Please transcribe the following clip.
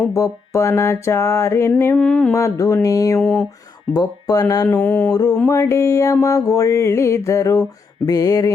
ಬೊಪ್ಪನ ಚಾರಿ ನಿಮ್ಮದು ನೀವು. ಬೊಪ್ಪನ ನೂರು ಮಡಿಯ ಮಗೊಳ್ಳಿದರು ಬೇರೆ.